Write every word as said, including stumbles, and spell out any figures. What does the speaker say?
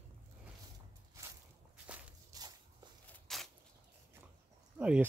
No i jest.